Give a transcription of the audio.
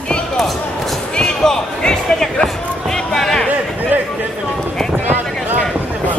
Így van! Így van! És megyek rá! Lépj már rá! Direkt.